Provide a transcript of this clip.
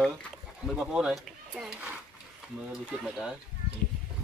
មើលបងប្អូនហើយ ចា មើលរសជាតិមិនដែរ។